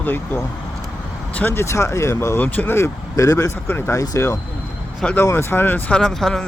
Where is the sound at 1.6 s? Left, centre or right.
Left.